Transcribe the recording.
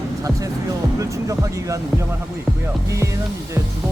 자체 수요를 충족하기 위한 운영을 하고 있고요. 여기는 이제 주로